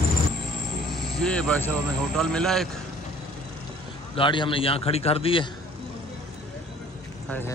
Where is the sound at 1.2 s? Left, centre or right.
Centre.